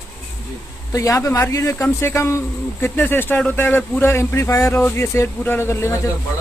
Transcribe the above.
जी। तो यहाँ पे मार्केट में कम से कम कितने से स्टार्ट होता है अगर पूरा एम्पलीफायर और ये सेट पूरा अगर लेना चाहिए? बड़ा।